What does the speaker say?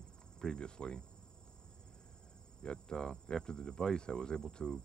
previously. Yet after the device, I was able to